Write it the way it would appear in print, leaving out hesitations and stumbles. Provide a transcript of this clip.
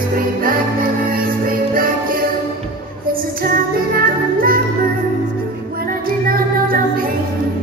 Bring back memories, bring back you. There's a time that I remember when I did not know no pain.